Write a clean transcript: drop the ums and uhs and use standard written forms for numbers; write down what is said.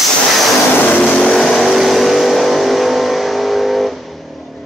(no speech)